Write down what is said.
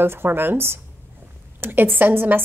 Hormones. It sends a message.